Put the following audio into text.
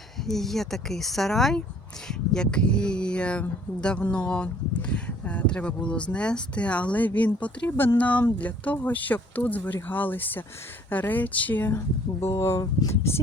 Є такий сарай, який давно треба було знести, але він потрібен нам для того, щоб тут зберігалися речі, бо всі